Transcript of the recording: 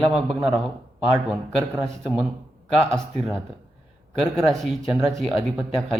भाग बघणार आहोत पार्ट 1, कर्क राशीचं मन का अस्थिर राहतं. कर्क राशी ही चंद्राची अधिपत्याखाली.